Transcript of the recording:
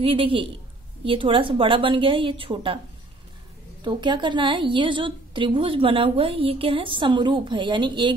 देखिए ये थोड़ा सा बड़ा बन गया है, ये छोटा। तो क्या करना है, ये जो त्रिभुज बना हुआ है ये क्या है, समरूप है, यानी एक